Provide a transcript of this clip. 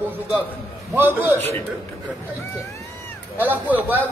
Conjugal. Mwa. Ala ko ko.